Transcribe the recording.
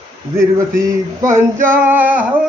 زیر وتی 50 و